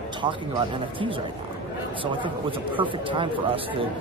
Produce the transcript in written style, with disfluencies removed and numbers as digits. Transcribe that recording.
Talking about NFTs right now. So I think it was a perfect time for us to